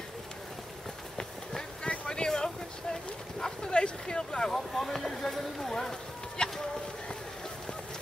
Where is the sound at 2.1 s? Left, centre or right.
Centre.